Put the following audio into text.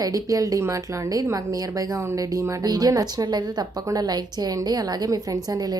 IDPL డీమార్ట్లో అండి. ఇది మాకు నియర్ బైగా ఉండే డీమార్ట్. వీడియో నచ్చినట్లయితే తప్పకుండా లైక్ చేయండి. అలాగే మీ ఫ్రెండ్స్ అండ్